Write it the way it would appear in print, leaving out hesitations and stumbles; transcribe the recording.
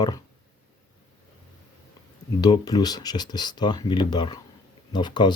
До плюс 600 мБ. На вказаному.